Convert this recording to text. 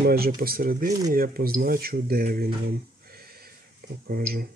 Майже посередині я позначу, де він, вам покажу.